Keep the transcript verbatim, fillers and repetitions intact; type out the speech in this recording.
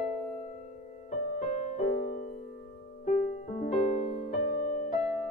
(no speech)